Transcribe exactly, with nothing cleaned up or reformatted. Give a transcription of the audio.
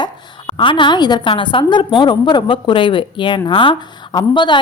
ஆனால் இதற்கான சந்தர்ப்பம் ரொம்ப ரொம்ப குறைவு. ஏன்னா ஐம்பதாயிரம்.